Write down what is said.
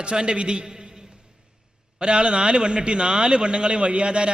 പടച്ചോന്റെ വിധി. ഒരാൾ 4 പെണ്ണിട്ടി 4 പെണ്ണുങ്ങളെയും വഴിയാധാര.